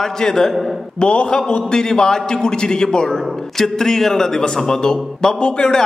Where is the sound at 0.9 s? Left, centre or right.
Left.